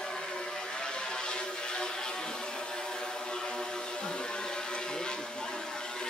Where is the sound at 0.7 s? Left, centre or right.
Centre.